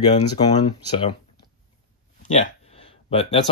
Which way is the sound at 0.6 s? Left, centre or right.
Centre.